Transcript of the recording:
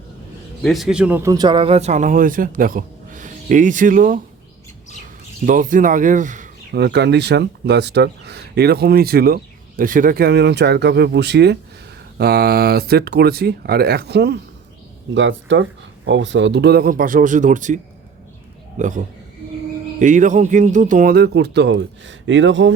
বেশ কিছু নতুন চারা গাছ আনা হয়েছে। দেখো, এই ছিল 10 দিন আগের কন্ডিশন গাছটার, এরকমই ছিল। সেটাকে আমি এরকম চায়ের কাপে বসিয়ে সেট করেছি। আর এখন গাছটার অবস্থা দুটো দেখো পাশাপাশি ধরছি, দেখো এই রকম কিন্তু তোমাদের করতে হবে, এইরকম।